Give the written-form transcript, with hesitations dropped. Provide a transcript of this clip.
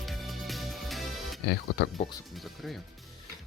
Я їх отак боксиком закрию.